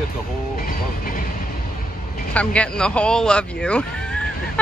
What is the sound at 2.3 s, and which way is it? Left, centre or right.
Speech, centre.